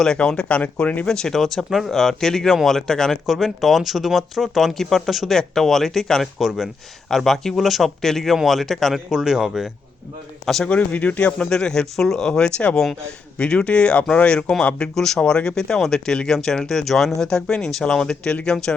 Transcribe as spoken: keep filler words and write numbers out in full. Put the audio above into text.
অ্যাকাউন্টে কানেক্ট করে নেবেন। সেটা হচ্ছে আপনার টেলিগ্রাম ওয়ালেটটা কানেক্ট করবেন। টন শুধুমাত্র টন কিপারটা শুধু একটা ওয়ালেটেই কানেক্ট করবেন, আর বাকিগুলো সব টেলিগ্রাম ওয়ালেটে কানেক্ট করলেই হবে। আশা করি ভিডিওটি আপনাদের হেল্পফুল হয়েছে এবং ভিডিওটি আপনারা এরকম আপডেটগুলো সবার আগে পেতে আমাদের টেলিগ্রাম চ্যানেলটিতে জয়েন হয়ে থাকবেন। ইনশাআল্লাহ আমাদের টেলিগ্রাম চ্যানেল।